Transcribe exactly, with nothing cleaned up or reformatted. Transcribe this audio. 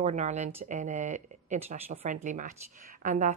Northern Ireland in an international friendly match, and that.